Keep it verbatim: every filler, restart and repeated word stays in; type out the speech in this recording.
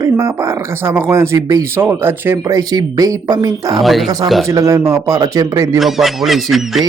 Mga par, kasama ko ngayon si Bay Salt at syempre si Bay Paminta. Magkakasama My God. sila ngayon, mga par, at syempre hindi magpapahuli si Bay.